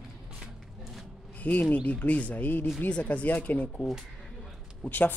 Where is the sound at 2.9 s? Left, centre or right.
Left.